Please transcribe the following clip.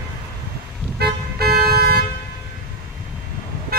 (no speech)